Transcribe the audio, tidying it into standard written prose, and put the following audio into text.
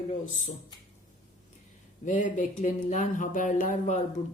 Olsun. Ve beklenilen haberler var burada.